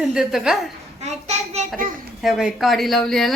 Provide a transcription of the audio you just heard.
देतो का? हे बघा, एक काडी लावली याला.